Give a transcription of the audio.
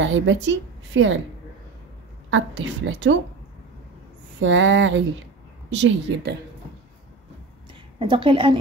اللعبة فعل، الطفلة فاعل. جيد. ننتقل الآن.